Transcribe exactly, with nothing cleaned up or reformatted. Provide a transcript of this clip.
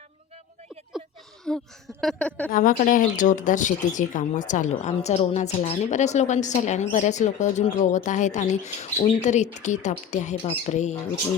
गावाकडे आहेत जोरदार शेतीची कामं चालू. आमचा रोवणा झाला आणि बऱ्याच लोकांचे झाले आणि बऱ्याच लोक अजून रोवत आहेत. आणि ऊन तर इतकी तापते आहे, बापरे.